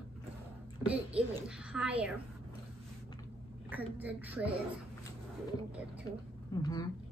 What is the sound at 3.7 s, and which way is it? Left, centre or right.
Speech, centre.